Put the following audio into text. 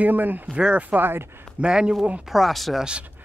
Human verified manual process.